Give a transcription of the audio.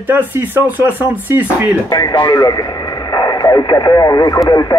Delta 666, Phil. 5 dans le log. 14 Echo Delta.